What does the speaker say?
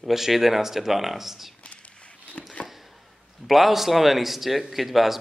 Verše 11 a 12. Blahoslavení ste, keď vás